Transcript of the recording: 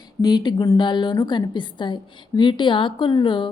నీటి గుండాల్లోనూ కనిపిస్తాయి. వీటి ఆకుల్లో.